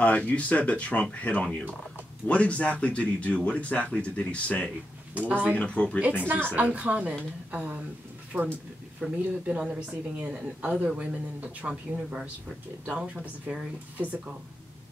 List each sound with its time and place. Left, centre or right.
0.0 s speech: left
6.2 s a woman's voice: right